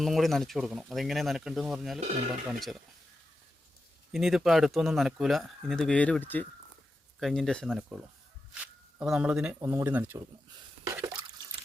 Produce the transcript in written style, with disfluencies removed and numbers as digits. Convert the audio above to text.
ഒന്നും കൂടി നനച്ചു കൊടുക്കണം. അതെങ്ങനെ നനക്കേണ്ടതെന്ന് പറഞ്ഞാൽ ഞാൻ കാണിച്ചു തരാം. ഇനി ഇതിപ്പോൾ അടുത്തൊന്നും നനക്കൂല. ഇനി ഇത് വേര് പിടിച്ച് കഴിഞ്ഞതിന്റെ ശേഷം നനക്കുള്ളൂ. അപ്പോൾ നമ്മളതിനെ ഒന്നും കൂടി നനച്ചു കൊടുക്കണം.